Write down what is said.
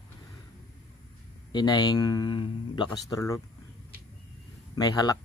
Inahing Black Australorp. May halak.